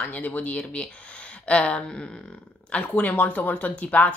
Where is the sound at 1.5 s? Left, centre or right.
Centre.